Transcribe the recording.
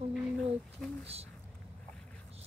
Like this.